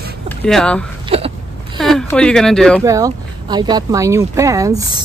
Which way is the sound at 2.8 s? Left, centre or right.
Centre.